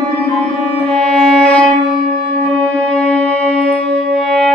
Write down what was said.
(no speech)